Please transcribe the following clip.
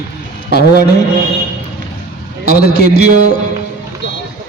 আহ্বানে আমাদের কেন্দ্রীয়।